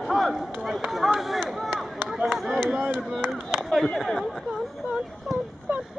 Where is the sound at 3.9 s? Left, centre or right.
Centre.